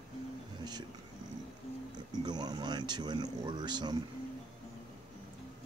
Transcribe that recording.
I should go online too and order some.